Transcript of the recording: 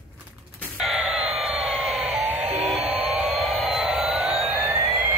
(no speech)